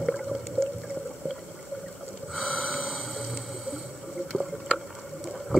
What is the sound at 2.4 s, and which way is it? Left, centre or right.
Snort, centre.